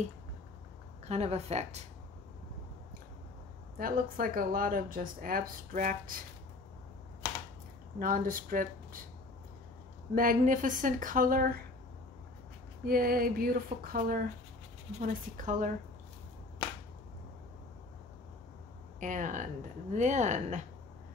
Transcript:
Kind of effect. That looks like a lot of just abstract, nondescript, magnificent color. Yay, beautiful color. I want to see color. And then